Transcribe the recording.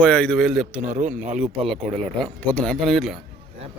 35,000 చెప్తున్నారు. నాలుగు పళ్ళ కోడలట. పోతున్నా పని ఇట్లా?